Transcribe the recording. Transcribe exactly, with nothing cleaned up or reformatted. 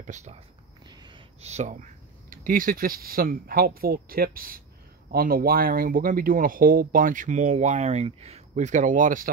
Of stuff. So these are just some helpful tips on the wiring. We're gonna be doing a whole bunch more wiring. We've got a lot of stuff.